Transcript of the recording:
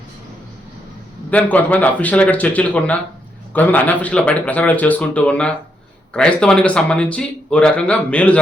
Then కొంతమంది official ఇక్కడ చర్చిలకు ఉన్నా, కొంతమంది అన్అఫీషియల్ బయట ప్రచారాలు చేసుకుంటూ ఉన్నా, క్రైస్తవానికి సంబంధించి ఓ రకంగా మేలు.